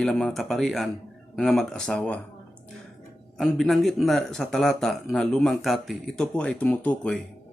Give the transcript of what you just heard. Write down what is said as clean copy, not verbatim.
Mga kaparian nga mag-asawa. Ang binanggit na sa talata na lumang kati, ito po ay tumutukoy.